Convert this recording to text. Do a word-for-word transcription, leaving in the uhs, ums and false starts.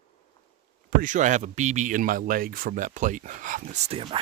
Pretty sure I have a B B in my leg from that plate. I'm gonna stand back.